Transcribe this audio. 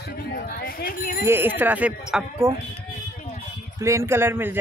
ये इस तरह से आपको प्लेन कलर मिल जाए।